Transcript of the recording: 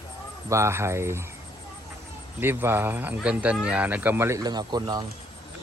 Bahay. 'Di ba? Ang ganda niya. Nagkamali lang ako ng